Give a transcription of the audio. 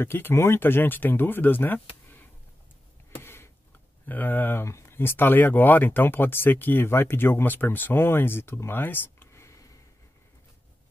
Aqui, que muita gente tem dúvidas, né? Instalei agora, então pode ser que vai pedir algumas permissões e tudo mais.